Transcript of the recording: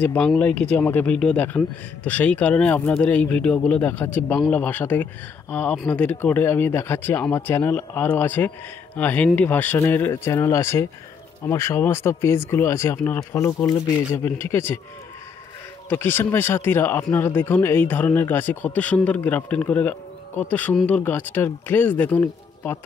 যে বাংলায় কিছু আমাকে ভিডিও দেখান, তো সেই কারণে আপনাদের এই ভিডিওগুলো দেখাচ্ছি বাংলা ভাষাতে আপনাদের করে আমি দেখাচ্ছি। আমার চ্যানেল আরও আছে, হিন্দি ভার্সনের চ্যানেল আছে, আমার সমস্ত পেজগুলো আছে, আপনারা ফলো করলে পেয়ে যাবেন, ঠিক আছে। তো কিষাণ ভাই সাথীরা, আপনারা দেখুন এই ধরনের গাছে কত সুন্দর গ্রাফটিং করে, কত সুন্দর গাছটার গ্লেজ দেখুন, পাতা।